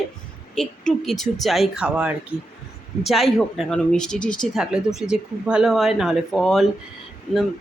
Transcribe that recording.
একটু কিছু চাই খাওয়া আর কি, যাই হোক না কেন। মিষ্টি টিষ্টি থাকলে তো ফ্রিজে খুব ভালো হয়, নাহলে ফল।